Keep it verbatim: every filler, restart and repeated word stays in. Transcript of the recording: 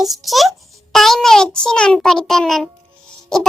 வச்சு டைமர் வச்சு நான் படிப்பேன் மேம். இப்போ.